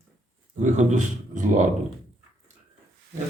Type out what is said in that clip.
виходу з ладу.